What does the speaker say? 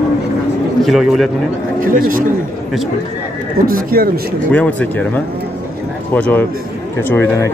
Kiloga bo'lyapti buni? Kiloga. Nechi pul? 32,5. Bu ham 32,5, ha? Bu ajoyib kachoydan.